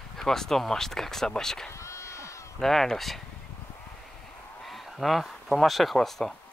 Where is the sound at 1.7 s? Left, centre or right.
Left.